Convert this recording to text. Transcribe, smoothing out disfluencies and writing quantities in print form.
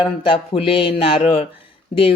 फुले, नारळ. देव.